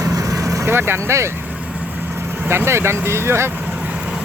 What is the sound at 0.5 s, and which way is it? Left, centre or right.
Speech, right.